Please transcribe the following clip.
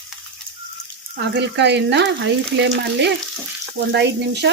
ಹಾಗಲಕಾಯಿನ high ಫ್ಲೇಮಲ್ಲಿ ಒಂದು 5 ನಿಮಿಷ.